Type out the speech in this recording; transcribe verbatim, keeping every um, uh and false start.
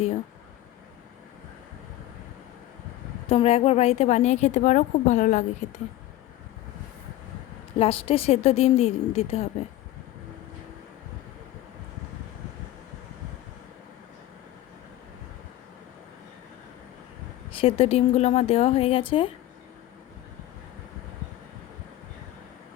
দিও। তোমরা একবার বাড়িতে বানিয়ে খেতে পারো, খুব ভালো লাগে খেতে। লাস্টে সেদ্ধ ডিম দিয়ে দিতে হবে। সেদ্ধ ডিমগুলো আমার দেওয়া হয়ে গেছে।